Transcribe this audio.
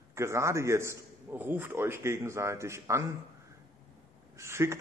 Gerade jetzt ruft euch gegenseitig an, schickt